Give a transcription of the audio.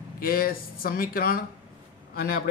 કે સમીકરણ અને આપણે.